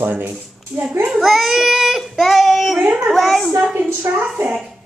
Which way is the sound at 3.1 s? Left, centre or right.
Centre.